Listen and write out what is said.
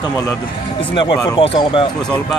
Time I loved him. Isn't that what football's all about? That's what it's all about.